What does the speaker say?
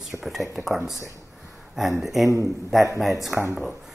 To protect the currency. And in that mad scramble,